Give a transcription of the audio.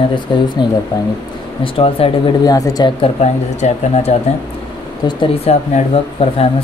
तो इसका यूज़ नहीं कर पाएंगे। इंस्टॉल सर्टिफिकेट भी यहाँ से चेक कर पाएंगे, जैसे चेक करना चाहते हैं। तो इस तरीके से आप नेटवर्क परफॉर्मेंस।